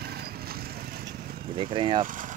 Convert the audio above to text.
ये देख रहे हैं आप।